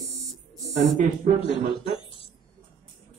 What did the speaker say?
Tankeshwar Nirmalkar.